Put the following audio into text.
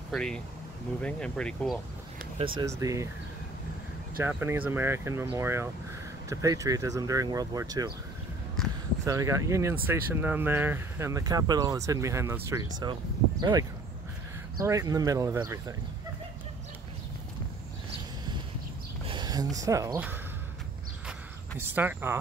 Pretty moving and pretty cool. This is the Japanese American Memorial to Patriotism during World War II. So we got Union Station down there, and the Capitol is hidden behind those trees. So we're like right in the middle of everything. And so we start off.